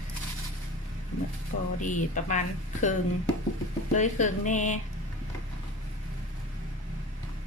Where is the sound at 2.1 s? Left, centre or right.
Left.